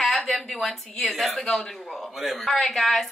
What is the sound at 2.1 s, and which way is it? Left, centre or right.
Speech, centre.